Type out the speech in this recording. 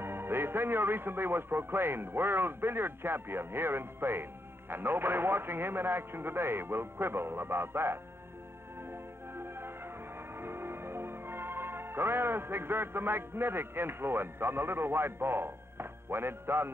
The senor recently was proclaimed world's billiard champion here in Spain, and nobody watching him in action today will quibble about that. Carreras exerts a magnetic influence on the little white ball. When it's done